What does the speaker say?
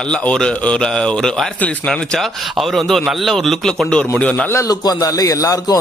நல்லா ஒரு ஒரு ஒரு ஹேர் ஸ்டைலிஸ்ட் நினைச்சா அவர் வந்து ஒரு நல்ல ஒரு லுக்ல கொண்டு வர முடியும். நல்ல லுக் வந்தாலே எல்லாருக்கும்.